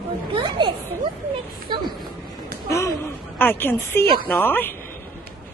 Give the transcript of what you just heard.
Oh goodness, what makes so? I can see it now.